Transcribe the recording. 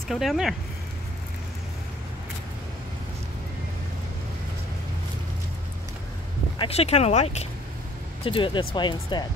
Go down there. I actually kind of like to do it this way instead.